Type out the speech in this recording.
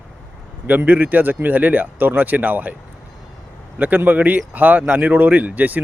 गंभीररित्या जखमी झालेल्या तरुणाचे नाव आहे. लखन बगाडी हा नाणी रोडवरील जयसिंग.